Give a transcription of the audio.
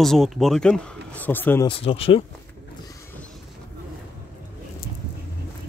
Завод бар экен, состояниясы жакшы.